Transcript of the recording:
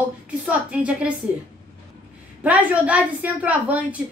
que só tende a crescer. Para jogar de centroavante,